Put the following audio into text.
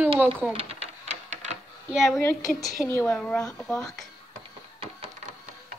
Walk home. Yeah, we're gonna continue our walk.